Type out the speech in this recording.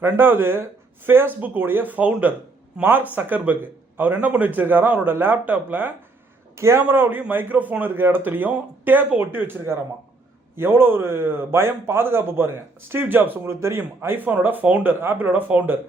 ரெண்டாவது, ஃபேஸ்புக்கோடைய founder mark Zuckerberg அவர் என்ன பண்ணி வச்சிருக்காரா, அவரோட லேப்டாப்பில் கேமராவிலையும் மைக்ரோஃபோன் இருக்கிற இடத்துலையும் டேப்பை ஒட்டி வச்சிருக்காராமா. எவ்வளோ ஒரு பயம், பாதுகாப்பு பாருங்க. ஸ்டீவ் ஜாப்ஸ் உங்களுக்கு தெரியும், ஐஃபோனோட ஃபவுண்டர், ஆப்பிளோட ஃபவுண்டர்.